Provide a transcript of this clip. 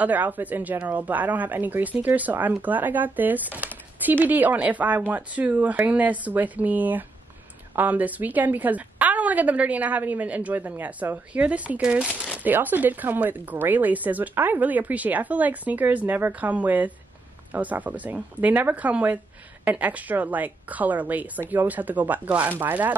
Other outfits in general, but I don't have any gray sneakers, so I'm glad I got this. TBD on if I want to bring this with me this weekend, because I don't want to get them dirty and I haven't even enjoyed them yet. So here are the sneakers. They also did come with gray laces, which I really appreciate. I feel like sneakers never come with, oh, it's not focusing. They never come with an extra like color lace. Like you always have to go out and buy that.